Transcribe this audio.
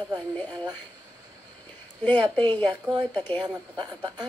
E meʻa lahi. Lea pē ʻia koe pea ke anga fakaʻapaʻapa.